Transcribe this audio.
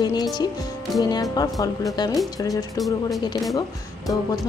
নিয়েছি। ধুয়ে নেওয়ার পর ফলগুলোকে আমি ছোটো ছোটো টুকরো করে কেটে নেব। তো প্রথমে